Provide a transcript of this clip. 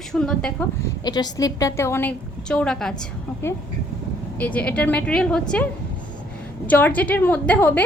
সুন্দর। দেখো এটার স্লিপটাতে অনেক চৌড়া কাজ। ওকে, এই যে এটার ম্যাটেরিয়াল হচ্ছে জর্জেটের মধ্যে হবে।